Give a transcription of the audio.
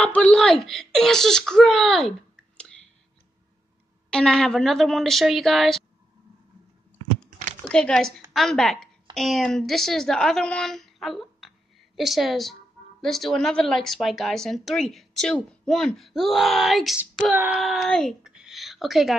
Drop a like and subscribe. And I have another one to show you guys. Okay, guys, I'm back. And this is the other one. It says, let's do another like spike, guys. In 3, 2, 1, like spike. Okay, guys.